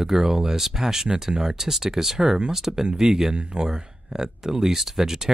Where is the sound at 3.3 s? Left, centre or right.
Right.